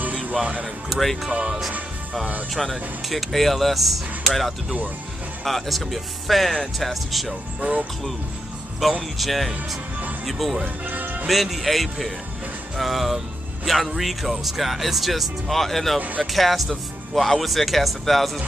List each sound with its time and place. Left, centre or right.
0.1 s music: right
0.8 s speech: centre
2.5 s speech: centre
5.4 s speech: centre
7.6 s speech: right
9.2 s speech: centre
10.9 s music: right
11.2 s speech: centre